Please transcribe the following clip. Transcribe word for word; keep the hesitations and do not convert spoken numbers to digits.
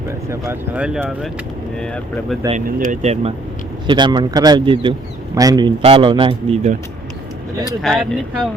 પછી પાછો હલ્યો આવે ને આપણે બધાને જો અત્યારમાં શિરામણ કરાવી દીધું, માંડવીને પાલો નાખી દીધો. બધા ખાય છે.